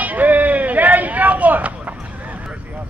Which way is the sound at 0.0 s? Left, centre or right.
Right.